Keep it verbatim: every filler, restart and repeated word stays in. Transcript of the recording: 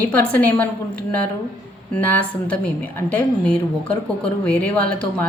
మీ person ఏమనుకుంటున్నారు? నా సొంతం ఈమె. అంటే మీరు ఒకరికొకరు వేరే వాళ్ళతో.